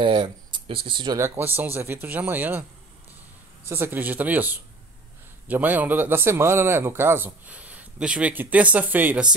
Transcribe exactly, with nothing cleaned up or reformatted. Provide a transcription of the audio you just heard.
Eu esqueci de olhar quais são os eventos de amanhã. Vocês acreditam nisso? De amanhã, da, da semana, né? No caso. Deixa eu ver aqui. Terça-feira,